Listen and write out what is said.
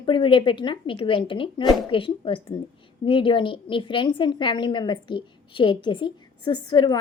ఎప్పుడు వీడియో పెట్టినా మీకు వెంటనే నోటిఫికేషన్ వస్తుంది. వీడియోని మీ friends and family మెంబర్స్కి షేర్ చేసి సుస్వర్.